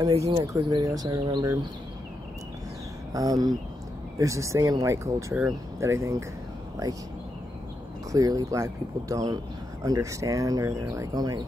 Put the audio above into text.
I'm making a quick video so I remember. There's this thing in white culture that I think, like, clearly black people don't understand, or they're like, oh my,